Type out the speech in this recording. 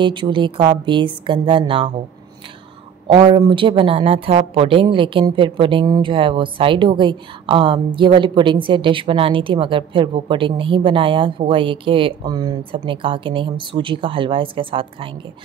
चूल्हे का बेस गंदा ना हो। और मुझे बनाना था पुडिंग, लेकिन फिर पुडिंग जो है वो साइड हो गई। ये वाली पुडिंग से डिश बनानी थी, मगर फिर वो पुडिंग नहीं बनाया। हुआ ये कि सब ने कहा कि नहीं, हम सूजी का हलवा इसके साथ खाएंगे।